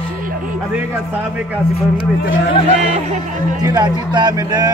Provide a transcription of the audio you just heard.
ອັນນີ້ກໍສາວອາເມລິກາຊິເບິ່ງແລ້ວນີ້ ຈື່ໜ້າຈື່ຕາແມ່ນເດີ.